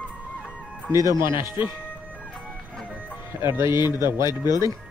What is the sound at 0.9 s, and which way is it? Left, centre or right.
Speech, right.